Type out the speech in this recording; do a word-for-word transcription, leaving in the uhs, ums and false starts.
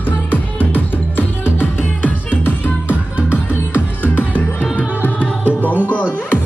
ও Pankaj.